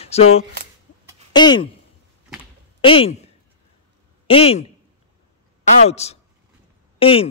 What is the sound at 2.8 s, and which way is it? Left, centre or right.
A woman's voice, centre.